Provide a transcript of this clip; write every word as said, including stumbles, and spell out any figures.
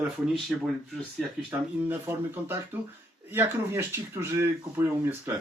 Telefonicznie bądź przez jakieś tam inne formy kontaktu, jak również ci, którzy kupują u mnie w sklepie.